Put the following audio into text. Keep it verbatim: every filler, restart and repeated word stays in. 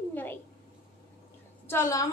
নয়। চলো।